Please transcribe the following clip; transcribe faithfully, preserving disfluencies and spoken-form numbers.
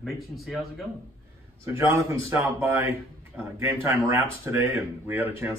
Meet you and see how's it going. So Jonathan stopped by uh, Game Time Wraps today, and we had a chance.